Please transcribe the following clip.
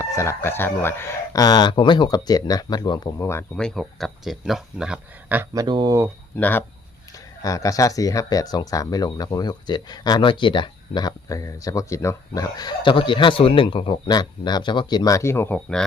สลับกระชาติเมื่อวาน ผมให้ 6 กับ 7 นะมัดรวมผมเมื่อวานผมให้ 6 กับ 7 เนาะนะครับอ่ะมาดูนะครับ กาชาติ4 5 8 2 3 ไม่ลงนะผมให้6กับ7น้อยกิจอ่ะนะครับเฉพาะกิจเนาะนะครับเฉพาะกิจ50166นะนะครับเฉพาะกิจมาที่ 66 นะ